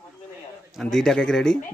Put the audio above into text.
ଦୁଇଟା cake ready.